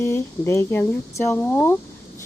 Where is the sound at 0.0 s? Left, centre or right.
Centre.